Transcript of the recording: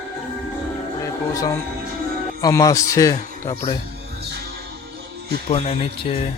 આપણે પોષ અમાસ છે તો આપણે પીપળને નીચે.